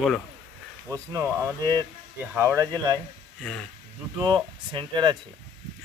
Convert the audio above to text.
বলো। প্রশ্ন, আমাদের এই হাওড়া জেলায় দুটো সেন্টার আছে।